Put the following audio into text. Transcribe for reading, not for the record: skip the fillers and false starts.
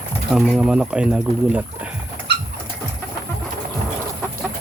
Ang mga manok ay nagugulat.